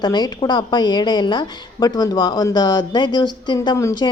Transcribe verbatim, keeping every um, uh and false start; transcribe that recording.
Night ಕೂಡ ಅಪ್ಪ ಹೇಳೇ ಇಲ್ಲ. ಬಟ್ ಒಂದು ವಾ ಒಂದು ಹದಿನೈದು ದಿವಸದಿಂದ ಮುಂಚೆ.